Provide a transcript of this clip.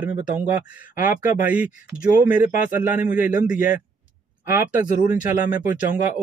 में बताऊंगा। आपका भाई जो मेरे पास अल्लाह ने मुझे इल्म दिया है, आप तक ज़रूर इंशाल्लाह मैं पहुंचाऊंगा।